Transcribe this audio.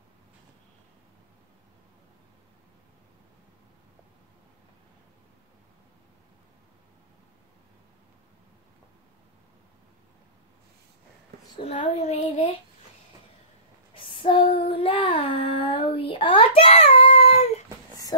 So now we made it. So now we are done.